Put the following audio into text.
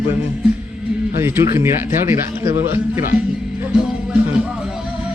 เบิ่ง เอาสิจุดขึ้นนี่ละแถวนี่ละแต่เบิ่งพี่น้อง